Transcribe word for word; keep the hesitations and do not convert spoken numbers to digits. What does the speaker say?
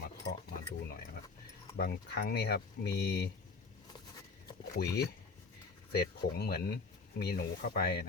มาเคาะมาดูหน่อยครับบางครั้งนี่ครับมี ขุย เศษผงเหมือนมีหนูเข้าไป